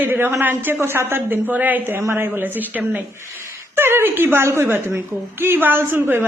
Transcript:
এখন আনছে 7-8 দিন পরে আইতো, এমআরআই বলে সিস্টেম নেই। তাই কি বাল কইবা তুমি কো, কি বাল চুল কইবা?